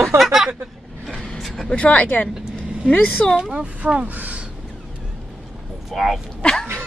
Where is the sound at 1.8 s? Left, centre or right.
Left.